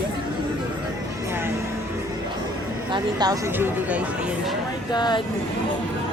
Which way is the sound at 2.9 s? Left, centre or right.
Centre.